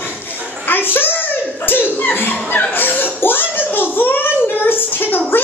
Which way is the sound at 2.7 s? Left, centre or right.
Left.